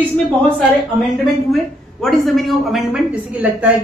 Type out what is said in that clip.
इसमें बहुत सारे अमेंडमेंट हुए। What is the meaning of amendment? जैसे कि लगता है।